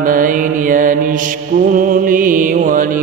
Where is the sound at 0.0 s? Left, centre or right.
Right.